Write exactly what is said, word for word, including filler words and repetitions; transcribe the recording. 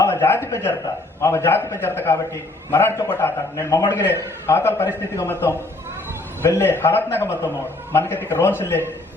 మావ జాతి పెజర్త మావ జాతి పెజర్త కాబట్టి మరాఠ చొకట ఆత నేను మమ్మడిగిరే ఆతల పరిస్థితిగా మొత్తం వెళ్ళే హలత్నక మొత్తం మనకి రోన్సిల్లే.